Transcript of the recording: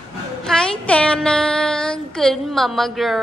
Hi, Thana. Good mama girl.